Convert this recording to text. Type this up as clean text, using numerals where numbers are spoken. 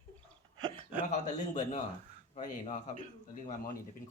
แล้วเขาตะลึงเบิดเนาะ ก็เห็นเนาะ เขาตะลึงว่าหมอนี่ได้เป็น